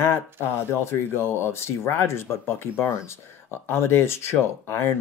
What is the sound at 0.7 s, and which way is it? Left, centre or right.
Speech, left.